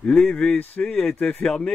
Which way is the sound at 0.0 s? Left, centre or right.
Centre.